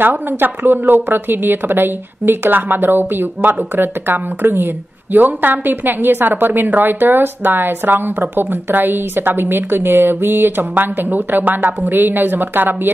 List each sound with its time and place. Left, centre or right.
0.0 s a woman's voice: right
5.1 s a woman's voice: right